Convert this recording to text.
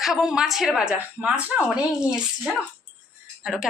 খাবো মাছের ভাজা। মাছ না অনেক নিয়ে এসেছি জানো। আর।